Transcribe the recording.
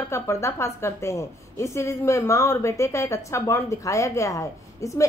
का पर्दाफाश करते हैं। इस सीरीज में माँ और बेटे का एक अच्छा बॉन्ड दिखाया गया है। इसमें।